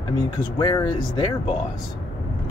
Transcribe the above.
I mean, because where is their boss?